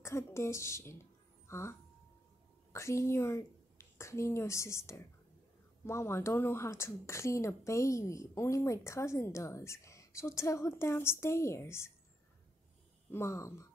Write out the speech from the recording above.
Condition, huh? Clean your sister. Mom, I don't know how to clean a baby. Only my cousin does. So tell her downstairs. Mom.